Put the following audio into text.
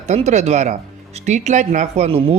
તંત્ર દ્વારા street light નાખવાનું.